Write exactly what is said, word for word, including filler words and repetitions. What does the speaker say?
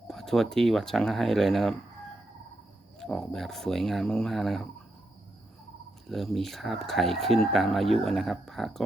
พระทวดที่วัดช้างให้เลยนะครับ ออกแบบสวยงามมากๆนะครับ เริ่มมีคราบไข่ขึ้นตามอายุนะครับ พระก็